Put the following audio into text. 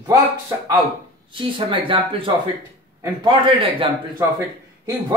Works out, see some examples of it, important examples of it. He